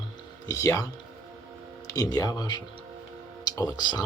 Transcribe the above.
Я, ім'я ваше, Олександр.